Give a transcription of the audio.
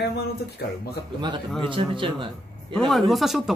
山の時からうまかった。うまかった。めちゃめちゃうまい。この前噂しよった。